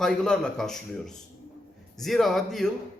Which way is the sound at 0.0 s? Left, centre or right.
Centre.